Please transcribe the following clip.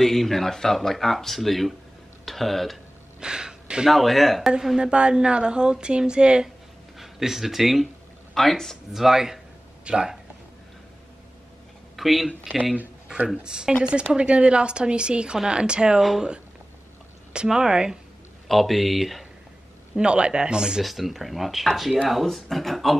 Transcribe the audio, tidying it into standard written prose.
Evening I felt like absolute turd. But now we're here. From the bottom now, the whole team's here. This is the team. Eins, zwei, drei. Queen, King, Prince. And this is probably going to be the last time you see Connor until tomorrow. I'll be not like this. Non-existent pretty much. Actually, Els, I'm